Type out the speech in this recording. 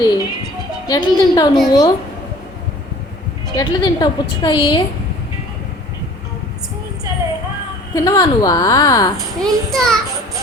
ఎట్లా తింటావు నువ్వు? ఎట్లా తింటావు పుచ్చకాయ? తిన్నవా నువ్వా? తింటా.